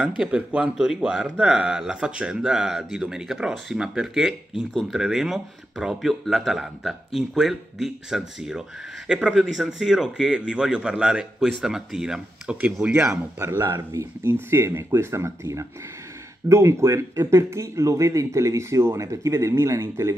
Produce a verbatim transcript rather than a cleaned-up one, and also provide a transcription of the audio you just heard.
Anche per quanto riguarda la faccenda di domenica prossima, perché incontreremo proprio l'Atalanta in quel di San Siro. È proprio di San Siro che vi voglio parlare questa mattina, o che vogliamo parlarvi insieme questa mattina. Dunque, per chi lo vede in televisione, per chi vede il Milan in televisione,